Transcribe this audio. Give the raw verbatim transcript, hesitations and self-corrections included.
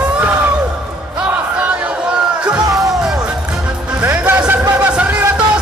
Come on. Venga esas palmas arriba todos.